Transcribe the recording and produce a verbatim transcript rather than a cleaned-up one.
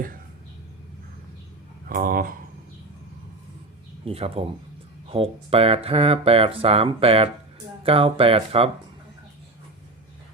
อ๋อ นี่ครับผม หกแปดห้าแปดสามแปดเก้าแปดครับ